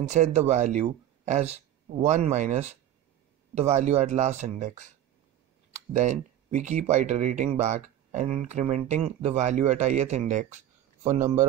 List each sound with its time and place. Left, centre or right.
0.1 s speech: right
5.9 s speech: right